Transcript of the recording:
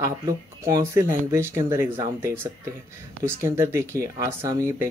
आप लोग कौन से लैंग्वेज के अंदर एग्ज़ाम दे सकते हैं। तो इसके अंदर देखिए आसामी,